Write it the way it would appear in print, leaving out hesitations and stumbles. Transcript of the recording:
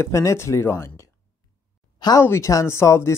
Definitely wrong. How we can solve this?